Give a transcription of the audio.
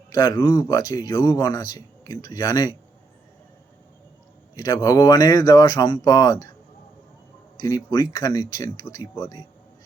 তার রূপ আছে, যৌবন আছে, কিন্তু জানে এটা ভগবানের দেওয়া সম্পদ। তিনি পরীক্ষা নিচ্ছেন প্রতি পদে।